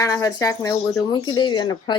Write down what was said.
હર શાક ને એવું બધું મૂકી દેવી અને.